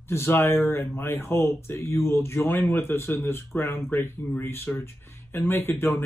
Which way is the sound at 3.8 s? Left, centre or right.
Left.